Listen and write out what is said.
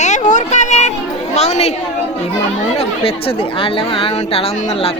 ఏ ఊరుకోవే మౌని. ఈ మా మౌని ఒక పెచ్చది, వాళ్ళేమో ఆడంటే అలా.